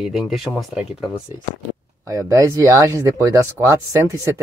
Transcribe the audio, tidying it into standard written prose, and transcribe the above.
Hein? Deixa eu mostrar aqui pra vocês. Aí, ó, 10 viagens depois das 4,